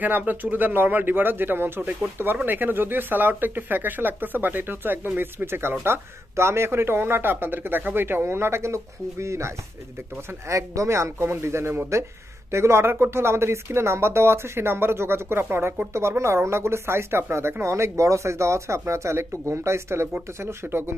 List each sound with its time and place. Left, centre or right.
0.0 s speech: right
10.5 s speech: right